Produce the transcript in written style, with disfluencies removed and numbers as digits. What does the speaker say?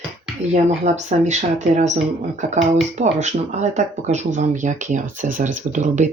Я могла б замішати разом какао з борошном, але так покажу вам, як я це зараз буду робити.